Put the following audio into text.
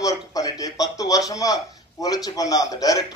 Work பண்ணிட்டு 10 வருஷமா உழைச்சு பண்ண அந்த டைரக்டர்.